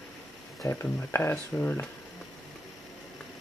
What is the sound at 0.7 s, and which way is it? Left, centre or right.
Speech, left.